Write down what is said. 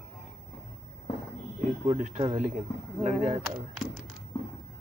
एक पूरा डिस्टर्ब है लेकिन लग जाए तो।